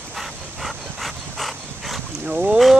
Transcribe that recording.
โอ้